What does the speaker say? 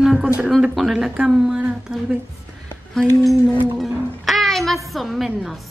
No encontré dónde poner la cámara, tal vez. Ay, no. Ay, más o menos.